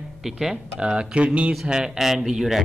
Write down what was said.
ठीक है, किडनीज है and the.